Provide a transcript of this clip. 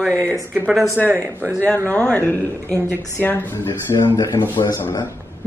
Pues, ¿qué procede? Pues ya no, el inyección. Inyección, ya que no puedes hablar.